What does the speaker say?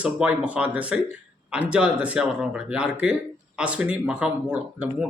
செவ்வாய் மகாதசை 5வது தசையாக வர்றவங்களுக்கு யாருக்கு? அஸ்வினி, மகம், மூலம், இந்த 3.